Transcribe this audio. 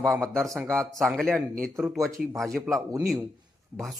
मतदारसंघात चांगल्या नेतृत्वाची भाजपला उणीव भासू.